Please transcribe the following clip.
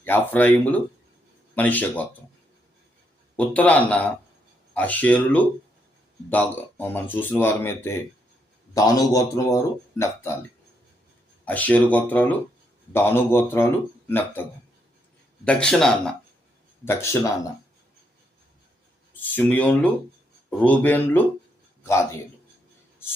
ఎఫ్రాయిములు, మనష్షే గోత్రం. ఉత్తరాన అషేరులు, మనం చూసిన వారమైతే దాను గోత్రం వారు, నఫ్తాలి. అషేరు గోత్రాలు, దాను గోత్రాలు, నఫ్తాలి. దక్షిణాన సిమియోన్లు, రూబేన్లు, గాదీలు.